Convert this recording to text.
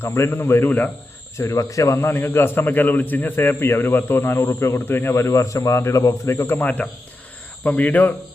Complaint ഒന്നും വരില്ല. പക്ഷേ ഒരു പക്ഷേ വന്നാൽ നിങ്ങൾക്ക് കസ്റ്റമർ കെയറിൽ വിളിച്ച് കഴിഞ്ഞാൽ സേവ് ചെയ്യാം. ഒരു 1000-400 റുപ്യ കൊടുത്തു കഴിഞ്ഞാൽ ഒരു വർഷം വാറണ്ടിയുള്ള ബോക്സിലേക്കൊക്കെ മാറ്റാം. അപ്പം വീഡിയോ.